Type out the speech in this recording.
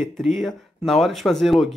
Na hora de fazer login.